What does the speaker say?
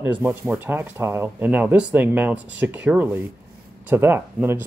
Is much more tactile, and now this thing mounts securely to that. And then I just